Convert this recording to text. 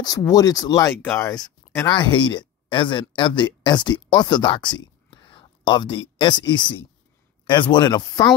That's what it's like, guys. And I hate it as the orthodoxy of the SEC, as one of the